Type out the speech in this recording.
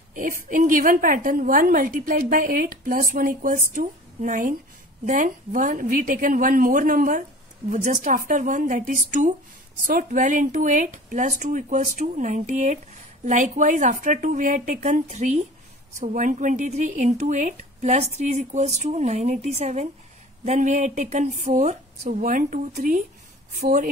If in given pattern 1 multiplied by 8 plus 1 equals to 9, then we taken one more number just after 1, that is 2. So 12 into 8 plus 2 equals to 98. Likewise after 2 we had taken 3. So 123 into 8 plus 3 is equals to 987. Then we had taken 4. So 1, 2, 3, 4.